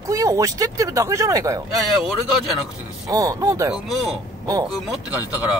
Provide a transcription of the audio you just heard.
クイーンを押してってるだけじゃないかよ。いやいや、俺がじゃなくてですよ。うん、なんだよ。僕もって感じだから。